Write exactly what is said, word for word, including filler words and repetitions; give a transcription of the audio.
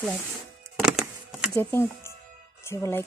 Like, do you think you will like?